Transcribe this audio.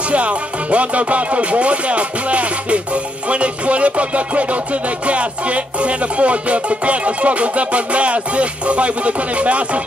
Out on the route to war now, blasted. When exploited from the cradle to the casket, can't afford to forget the struggles everlasting. Fight with the cunning masters.